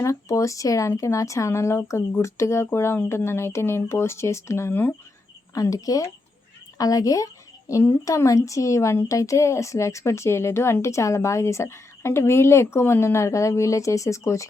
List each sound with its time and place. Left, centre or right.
0.0 s speech: left
5.5 s speech: left